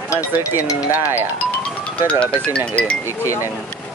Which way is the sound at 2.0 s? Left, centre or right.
Left.